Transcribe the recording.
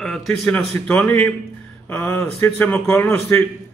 Ti si na Sitoniji, sticajem okolnosti.